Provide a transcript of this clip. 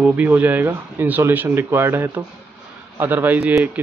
वो भी हो जाएगा, इंसुलेशन रिक्वायर्ड है तो। अदरवाइज़ ये।